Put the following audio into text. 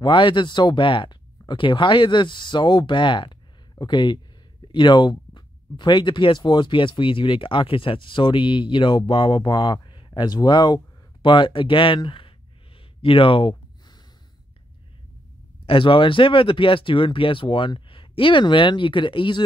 Why is it so bad? Okay, why is it so bad? Okay, you know, playing the PS4's, PS3's unique architecture, Sony, you know, blah, blah, blah, as well. But again, you know, as well, and same with the PS2 and PS1, even when you could easily